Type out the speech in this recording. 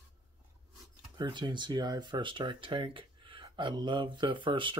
13CI First Strike tank. I love the First